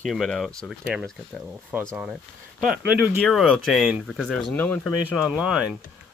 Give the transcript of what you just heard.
Humid out, so the camera's got that little fuzz on it. But I'm gonna do a gear oil change because there was no information online.